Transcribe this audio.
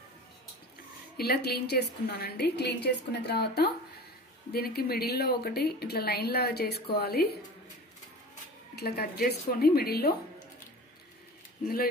ఇలా క్లీన్ చేసుకున్నానండి. క్లీన్ చేసుకున్న తర్వాత దీనికి మిడిల్లో ఒకటి ఇట్లా లైన్ లాగా చేసుకోవాలి. ఇట్లా కట్ చేసుకొని మిడిల్లో ఇందులో.